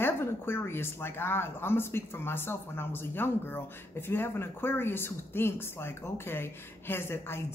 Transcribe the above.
Have an Aquarius, like I'm gonna speak for myself when I was a young girl. If you have an Aquarius who thinks like, okay, has that idea.